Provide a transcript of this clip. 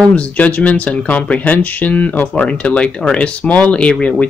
Judgments and comprehension of our intellect are a small area which